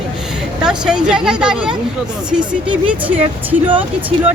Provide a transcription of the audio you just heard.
তা সেই জায়গায় দাঁড়িয়ে সিসিটিভি ছিল কি ছিল।